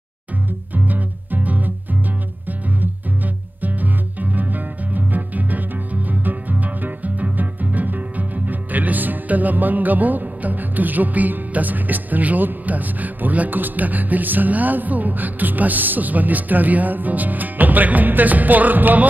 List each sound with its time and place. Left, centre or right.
0.7 s music: right
3.6 s music: right